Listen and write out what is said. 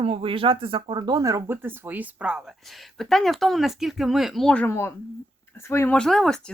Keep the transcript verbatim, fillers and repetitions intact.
Виїжджати за кордон і робити свої справи. Питання в тому, наскільки ми можемо свої можливості.